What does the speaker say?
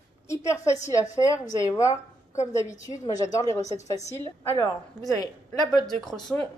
Hyper facile à faire, vous allez voir, comme d'habitude, moi j'adore les recettes faciles. Alors, vous avez la botte de cresson.